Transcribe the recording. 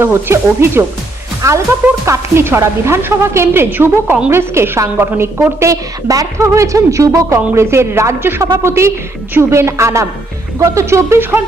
হচ্ছে অভিযোগ। আলগাপুর কাটলিছড়া বিধানসভা কেন্দ্রে যুব কংগ্রেসকে সাংগঠনিক করতে ব্যর্থ হয়েছেন যুব কংগ্রেসের রাজ্য সভাপতি জুবেন আনাম। গত 24 ঘন্টা।